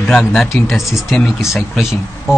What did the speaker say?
Drug that enter systemic circulation.